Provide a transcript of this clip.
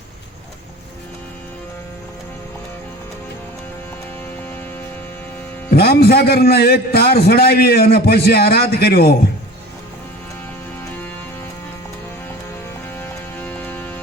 રામસાગરના એક તાર સડાવી અને પછી આરાધ કર્યો.